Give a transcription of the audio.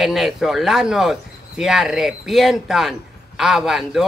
Venezolanos se arrepientan, abandonen.